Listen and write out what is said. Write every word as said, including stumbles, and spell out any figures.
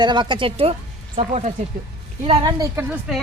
ఒక్క చెట్టు, సపోటా చెట్టు. ఇలా రండి, ఇక్కడ చూస్తే.